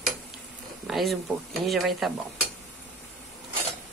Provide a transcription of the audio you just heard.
Mais um pouquinho já vai tá bom.